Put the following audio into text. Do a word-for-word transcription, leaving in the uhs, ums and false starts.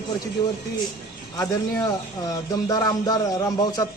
परिषदेवरती आदरणीय अ, दमदार आमदार रामभाऊ सात.